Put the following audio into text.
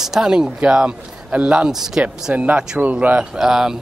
Stunning landscapes and natural.